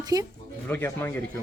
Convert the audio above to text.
Yapayım? Vlog yapman gerekiyor.